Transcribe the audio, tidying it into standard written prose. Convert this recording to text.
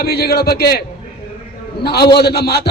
ಸ್ವಾಮೀಜಿಗಳ ಬಗ್ಗೆ ನಾವು ಅದನ್ನ.